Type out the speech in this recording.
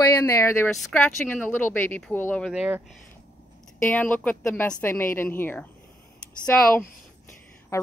Way in there, they were scratching in the little baby pool over there, and look what the mess they made in here. So I